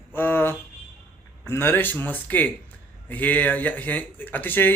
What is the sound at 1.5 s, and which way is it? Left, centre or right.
Speech, left.